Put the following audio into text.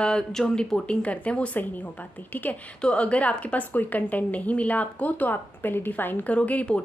जो हम रिपोर्टिंग करते हैं वो सही नहीं हो पाती, ठीक है। तो अगर आपके पास कोई कंटेंट नहीं मिला आपको तो आप पहले डिफाइन करोगे। रिपोर्ट।